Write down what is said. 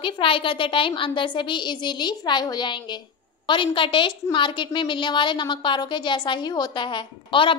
कि फ्राई करते टाइम अंदर से भी इजीली फ्राई हो जाएंगे और इनका टेस्ट मार्केट में मिलने वाले नमक पारों के जैसा ही होता है। और अब।